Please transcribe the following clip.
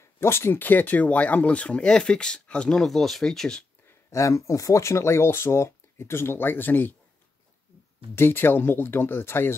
The Austin K2Y ambulance from Airfix has none of those features. Unfortunately also, it doesn't look like there's any detail moulded onto the tyres.